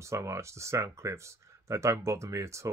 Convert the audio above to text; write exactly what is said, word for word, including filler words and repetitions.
So much. The sound clips, they don't bother me at all.